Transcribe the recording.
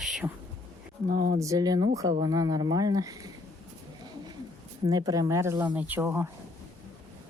Що? Ну от зеленуха, вона нормальна. Не примерзла нічого.